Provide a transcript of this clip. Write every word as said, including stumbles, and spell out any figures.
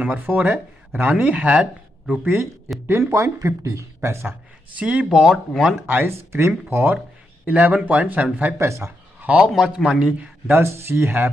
Number four है, Rani had rupees eighteen point fifty paisa, she bought one ice cream for eleven point seven five paisa, how much money does she have?